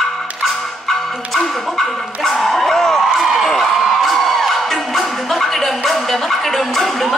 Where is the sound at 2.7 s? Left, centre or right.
Centre.